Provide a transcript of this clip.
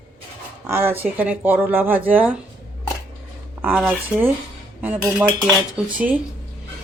আর আছে এখানে করলা ভাজা, আর আছে এখানে বোম্বাই পেঁয়াজ কুচি।